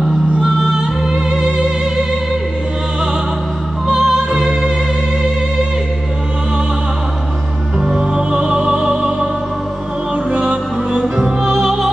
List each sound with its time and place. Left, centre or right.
0.7 s music: centre
3.9 s music: centre
7.8 s music: centre
10.3 s music: right
10.9 s music: centre